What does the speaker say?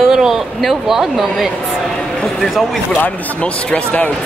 Little no vlog moments. There's always when I'm the most stressed out.